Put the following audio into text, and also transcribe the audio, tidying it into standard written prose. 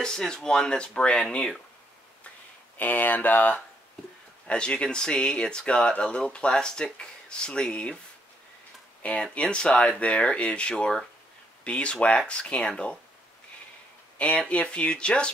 This is one that's brand new. And as you can see, it's got a little plastic sleeve, and inside there is your beeswax candle. And if you just